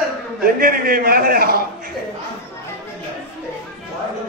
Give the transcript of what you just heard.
எங்க இருக்கு மேலையா?